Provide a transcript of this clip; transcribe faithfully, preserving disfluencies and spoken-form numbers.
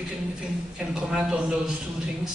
You can, if you can comment on those two things.